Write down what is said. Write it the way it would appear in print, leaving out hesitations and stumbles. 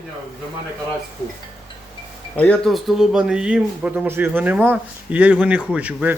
Вже в мене карась фу. А я товстолоба не їм, тому що його нема, і я його не хочу. Бо як